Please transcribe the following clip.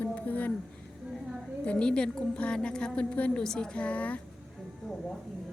เพื่อนๆเดี๋ยวนี้เดือนกุมภานะคะ เพื่อนๆดูสิคะ